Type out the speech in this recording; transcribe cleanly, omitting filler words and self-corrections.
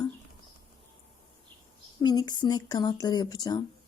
Minik sinek kanatları yapacağım.